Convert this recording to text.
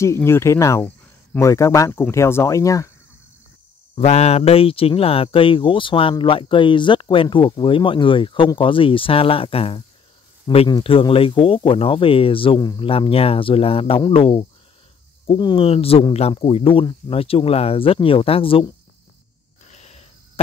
Trị như thế nào? Mời các bạn cùng theo dõi nhé. Và đây chính là cây gỗ xoan, loại cây rất quen thuộc với mọi người, không có gì xa lạ cả. Mình thường lấy gỗ của nó về dùng làm nhà rồi là đóng đồ, cũng dùng làm củi đun, nói chung là rất nhiều tác dụng.